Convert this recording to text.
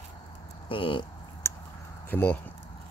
Khemo.